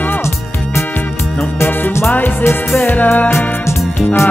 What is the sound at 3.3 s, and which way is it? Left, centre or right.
Music, left.